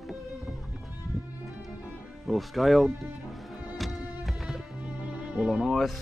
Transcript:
All scaled, all on ice.